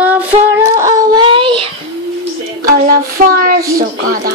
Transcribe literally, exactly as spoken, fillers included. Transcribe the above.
Far away. Alla far så.